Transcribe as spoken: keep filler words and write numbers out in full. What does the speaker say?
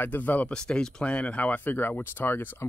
I develop a stage plan and how I figure out which targets I'm